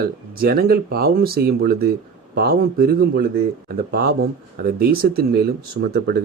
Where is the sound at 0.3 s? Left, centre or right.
Right.